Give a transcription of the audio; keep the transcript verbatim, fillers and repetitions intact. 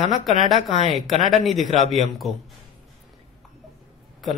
ना, कनाडा कहाँ है? कनाडा नहीं दिख रहा अभी हमको।